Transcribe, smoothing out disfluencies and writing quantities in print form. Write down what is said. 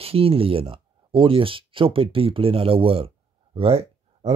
keenly, you know. All you stupid people in the world, right?